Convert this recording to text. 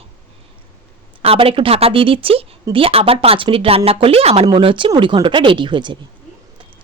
আবার একটু ঢাকা দিয়ে দিচ্ছি, দিয়ে আবার 5 মিনিট রান্না করলেই আমার মনে হচ্ছে মুড়িঘণ্টটা রেডি হয়ে যাবে।